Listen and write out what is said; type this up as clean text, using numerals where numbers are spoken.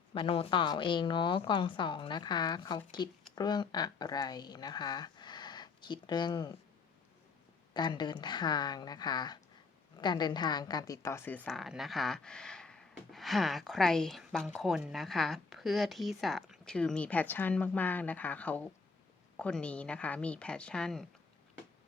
มโนต่อเองเนาะกองสองนะคะเขาคิดเรื่องอะไรนะคะ คิดเรื่อง การเดินทางนะคะ การเดินทางการติดต่อสื่อสารนะคะ หาใครบางคนนะคะเพื่อที่จะคือมี passion มาก ๆ นะคะ เขา คนนี้นะคะมี passion